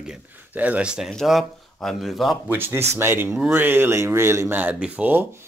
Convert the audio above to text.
Again. So as I stand up, I move up, which this made him really, really mad before.